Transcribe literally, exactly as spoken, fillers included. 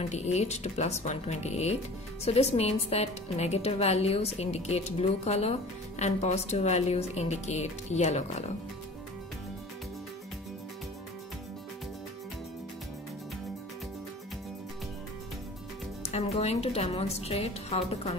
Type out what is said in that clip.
twenty-eight to plus one twenty-eight. So this means that negative values indicate blue color and positive values indicate yellow color. I'm going to demonstrate how to